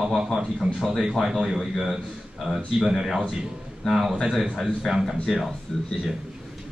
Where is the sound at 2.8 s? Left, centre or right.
Centre.